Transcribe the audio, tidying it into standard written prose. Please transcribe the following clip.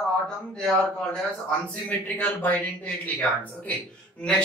Atom, they are called as unsymmetrical bidentate ligands. Okay. Next.